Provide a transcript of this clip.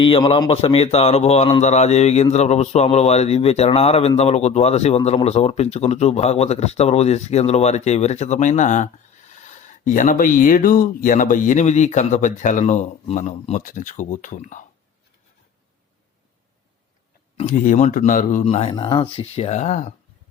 యమలాంబ సమేత అనుభవానంద రాజయోగేంద్ర ప్రభుస్వాముల వారి దివ్య చరణార విందములకు ద్వాదశి వందనములు సమర్పించుకొనుచు భాగవత కృష్ణ ప్రభు దేశికేంద్రుల వారిచే విరచితమైన 87, 88 కంద పద్యాలను మనం ముచ్చరించుకోబోతూ ఉన్నాం. ఏమంటున్నారు నాయన శిష్య?